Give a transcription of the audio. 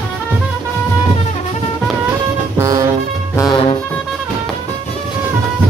(no speech)